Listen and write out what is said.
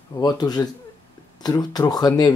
От уже трухани.